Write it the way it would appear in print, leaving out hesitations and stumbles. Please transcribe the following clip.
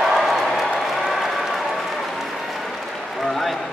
All right.